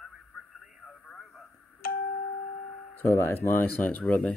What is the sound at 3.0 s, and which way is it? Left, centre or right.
Speech, left.